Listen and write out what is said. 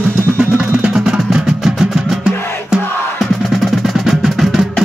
(no speech)